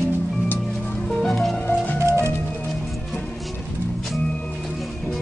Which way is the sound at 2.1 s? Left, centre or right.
Right.